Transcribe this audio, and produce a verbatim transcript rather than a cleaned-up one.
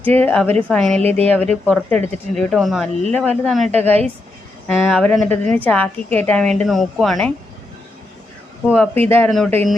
അവർ finally ഇതേ അവർ പുറത്തെടുത്തിട്ടുണ്ട് കേട്ടോ. നല്ല വലുതാണ് കേട്ടോ ഗൈസ്. അവരെന്നിട്ട് ഇതിന് ചാക്കി കയറ്റാൻ വേണ്ടി നോക്കുവാണേ. ഓ, അപ്പോൾ ഇതായിരുന്നു കേട്ടോ ഇന്ന്.